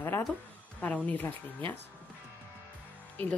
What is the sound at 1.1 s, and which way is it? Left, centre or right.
Speech, left.